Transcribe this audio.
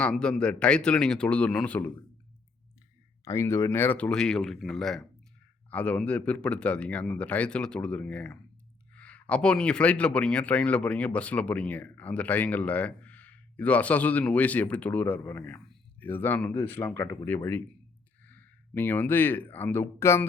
அந்தந்த டயத்தில் நீங்கள் தொழுதுடணும்னு சொல்லுது. 5 நேர தொழுகைகள் இருக்குங்கள்ல, அதை வந்து பிற்படுத்தாதீங்க, அந்தந்த டயத்தில் தொழுதுருங்க. அப்போது நீங்கள் ஃப்ளைட்டில் போகிறீங்க, ட்ரெயினில் போகிறீங்க, பஸ்ஸில் போகிறீங்க, அந்த டயங்களில் இதோ அசாசுதீன் உவைசி எப்படி தொழுகிறார் பாருங்கள். இதுதான் வந்து இஸ்லாம் காட்டக்கூடிய வழி. நீங்கள் வந்து அந்த உட்கார்ந்த